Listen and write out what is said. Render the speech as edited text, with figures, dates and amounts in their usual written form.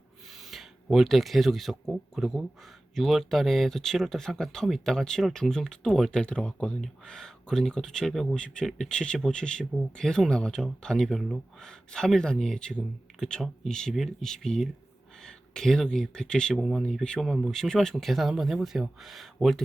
월대 계속 있었고, 그리고 6월 달에서 7월 달 잠깐 텀 있다가 7월 중순부터 또 월달 들어갔거든요. 그러니까 또 757, 75, 75 계속 나가죠. 단위별로 3일 단위에 지금, 그쵸? 20일, 22일 계속 175만원, 215만원, 뭐 심심하시면 계산 한번 해보세요. 월대.